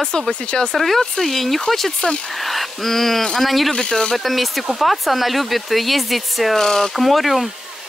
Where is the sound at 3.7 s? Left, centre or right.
Centre.